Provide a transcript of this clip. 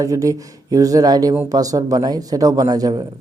যদি user ID এবং password বানাই সেটাও বানা যাবে।